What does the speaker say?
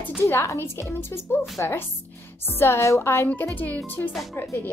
To do that, I need to get him into his ball first. So I'm going to do two separate videos.